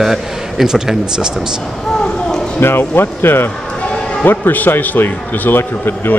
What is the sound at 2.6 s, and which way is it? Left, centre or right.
Speech, left.